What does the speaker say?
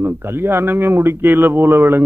இன்னும் கல்யாணமே முடிக்கல போல விளங்கு.